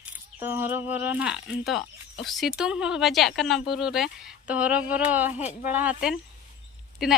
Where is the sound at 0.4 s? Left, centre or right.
Centre.